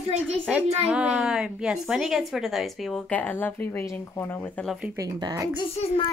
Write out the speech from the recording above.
This is my room. Yes, when he gets rid of those, we will get a lovely reading corner with a lovely beanbag. And this is my